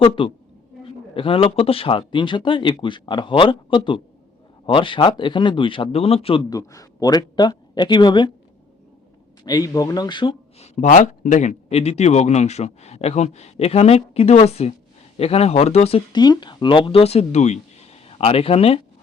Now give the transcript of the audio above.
কত? এখানে লব কত? 7, 3 7 21। আর হর কত? হর 7, এখানে 2, 7 দুগুণ 14। পরেরটা একইভাবে এই ভগ্নাংশ ভাগ, দেখেন এই দ্বিতীয় ভগ্নাংশ। এখন এখানে কি দেওয়া আছে? এখানে হর দেওয়া আছে 3, লব দেওয়া আছে 2, আর এখানে